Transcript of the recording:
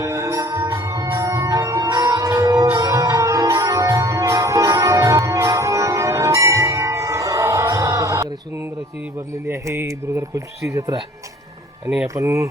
अशा प्रकारे सुंदर अशी भरलेली आहे 2025ची जत्रा आणि आपण.